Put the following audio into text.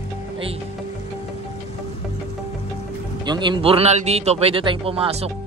Ay. Yung imburnal dito, pwede tayong pumasok.